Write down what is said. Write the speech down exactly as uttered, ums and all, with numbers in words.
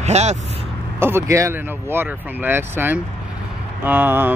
Half of a gallon of water from last time. Um,